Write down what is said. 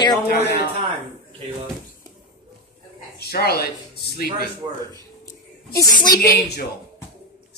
One word at a time, Caleb. Okay. Charlotte, sleeping. First word. Is sleeping? Angel.